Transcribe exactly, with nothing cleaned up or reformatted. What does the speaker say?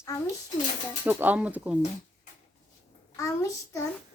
Almış mıydın? Yok, almadık ondan. Almıştın.